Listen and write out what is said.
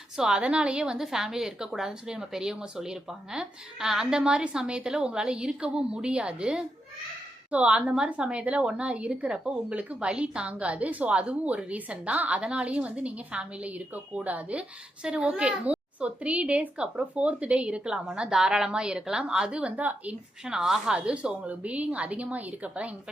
So அதனாலேயே வந்து ஃபேமிலியில் இருக்கக்கூடாதுன்னு சொல்லி நம்ம பெரியவங்க சொல்லியிருப்பாங்க. அந்த மாதிரி சமயத்தில் உங்களால் இருக்கவும் முடியாது. ஸோ அந்த மாதிரி சமயத்தில் ஒன்றா இருக்கிறப்போ உங்களுக்கு வலி தாங்காது. ஸோ அதுவும் ஒரு ரீசன் தான். அதனாலேயும் வந்து நீங்கள் ஃபேமிலியில் இருக்கக்கூடாது. சரி, ஓகே. ஸோ 3 டேஸ்க்கு அப்புறம் ஃபோர்த் டே இருக்கலாமான்னா தாராளமாக இருக்கலாம். அது வந்து இன்ஃபெக்ஷன் ஆகாது. ஸோ உங்களுக்கு ப்ளீடிங் அதிகமாக இருக்கிறப்ப தான் இன்ஃபெக்ஷன்.